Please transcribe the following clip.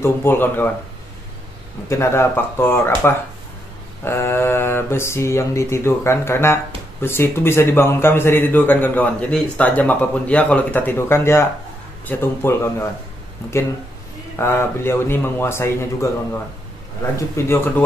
Tumpul kawan-kawan. Mungkin ada faktor apa besi yang ditidurkan, karena besi itu bisa dibangunkan, bisa ditidurkan kawan-kawan. Jadi setajam apapun dia, kalau kita tidurkan dia bisa tumpul kawan-kawan. Mungkin beliau ini menguasainya juga kawan-kawan. Lanjut video kedua.